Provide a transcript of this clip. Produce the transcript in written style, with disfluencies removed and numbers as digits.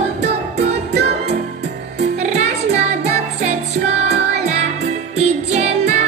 Tupu, tup, raźno do przedszkola idzie.